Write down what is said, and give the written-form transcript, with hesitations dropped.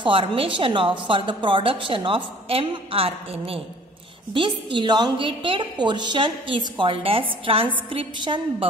Formation of, for the production of mRNA. This elongated portion is called as transcription.